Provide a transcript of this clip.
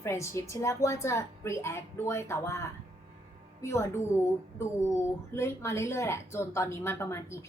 Friendship ที่แรกว่าจะ react ด้วยแต่ว่า วิวอะดูดูเรื่อยมาเรื่อยๆแหละ จนตอนนี้มันประมาณ EP